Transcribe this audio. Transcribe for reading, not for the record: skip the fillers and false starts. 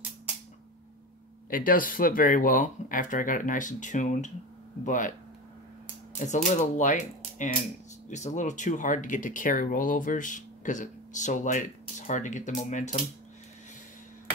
It does flip very well after I got it nice and tuned, but it's a little light and it's a little too hard to get to carry rollovers because it's so light, it's hard to get the momentum.